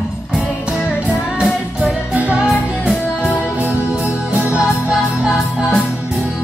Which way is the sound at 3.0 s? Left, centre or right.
Left.